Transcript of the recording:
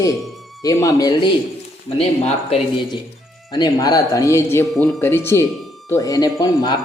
હે માં મેલડી, મને માફ કરી દેજે અને મારા ધણીએ જે ભૂલ કરી છે તો એને પણ માફ.